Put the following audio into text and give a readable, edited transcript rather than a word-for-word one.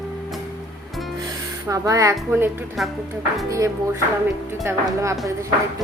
বাবা, এখন একটু ঠাকুর ঠাকুর দিয়ে বসলাম একটু, তা ভাবলাম আপনাদের সাথে একটু।